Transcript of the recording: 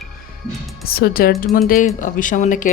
So judge ಮುಂದೆ ಆ ವಿಷಯವನ್ನು.